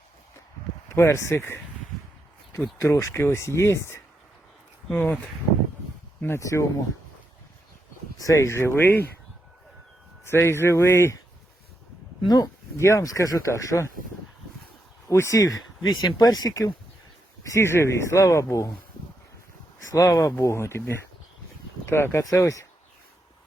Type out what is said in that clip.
Персик тут трошки ось є. От, на цьому. Цей живий. Цей живий. Ну, я вам скажу так, що усі вісім персиків, всі живі, слава Богу. Слава Богу тобі. Так, а це ось.